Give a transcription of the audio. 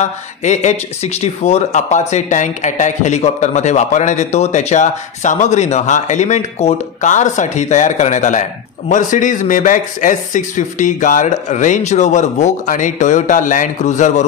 AH-64 Apache tank attack हेलिकॉप्टरमध्ये वापरण्यात येतो. त्याच्या सामग्रीनं हा एलिमेंट कोट कारसाठी तयार करण्यात आला आहे. Mercedes Maybach S650 Guard, Range Rover Vogue आणि टोयोटा लँड क्रुझरवरून.